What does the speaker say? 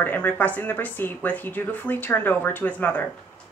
And requesting the receipt, which he dutifully turned over to his mother.